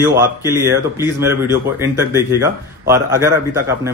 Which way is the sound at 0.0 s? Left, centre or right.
Centre.